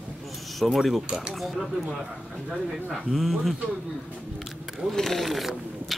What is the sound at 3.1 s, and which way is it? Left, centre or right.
Speech, centre.